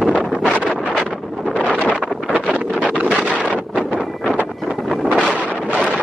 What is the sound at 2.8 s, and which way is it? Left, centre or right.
Wind noise, left.